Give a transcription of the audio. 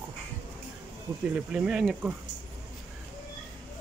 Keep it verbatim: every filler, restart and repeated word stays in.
Купили племяннику.